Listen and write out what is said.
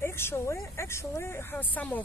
Actually, has some of